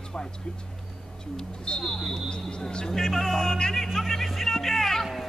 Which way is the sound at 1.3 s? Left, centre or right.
Left.